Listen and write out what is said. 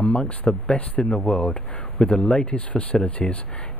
Amongst the best in the world with the latest facilities.